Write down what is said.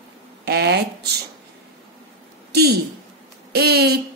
H T, 8.